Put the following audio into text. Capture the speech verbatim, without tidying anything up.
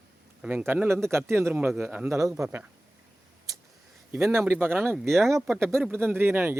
அவன் கண்ணுலேருந்து கத்தி வந்துடும் போலக்கு, அந்த அளவுக்கு பார்ப்பேன். இவன் தான் அப்படி பார்க்குறான்னா வேகப்பட்ட பேர் இப்படி தான் தெரியுறான்.